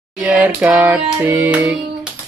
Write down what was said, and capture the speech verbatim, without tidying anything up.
Dear Karthik.